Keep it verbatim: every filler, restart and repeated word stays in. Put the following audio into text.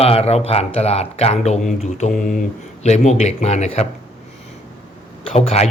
เราผ่านตลาดกลางดงอยู่ตรง เลยมวกเหล็กมานะครับ เขาขาย